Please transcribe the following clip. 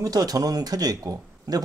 컴퓨터 전원은 켜져 있고, 근데.